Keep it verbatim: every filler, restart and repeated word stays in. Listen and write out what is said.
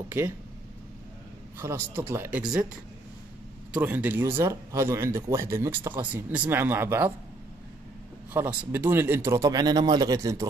Okay، خلاص تطلع exit، تروح عند ال user. هذا عندك واحدة mix تقاسيم، نسمعها مع بعض. خلاص بدون ال intro، طبعا أنا ما لغيت ال intro.